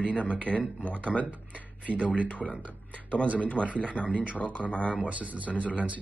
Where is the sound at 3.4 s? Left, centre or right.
Left.